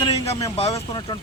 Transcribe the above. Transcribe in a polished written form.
మేము భావిస్తున్నటువంటి.